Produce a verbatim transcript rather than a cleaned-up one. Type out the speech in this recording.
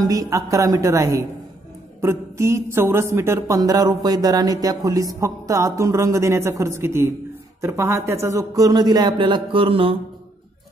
लांबी अकरा मीटर आहे. प्रति चौरस मीटर पंधरा रुपये दराने त्या खोलीस फक्त आतून रंग देण्याचा खर्च किती येईल? तर पहा, त्याचा जो कर्ण दिलाय आपल्याला, कर्ण.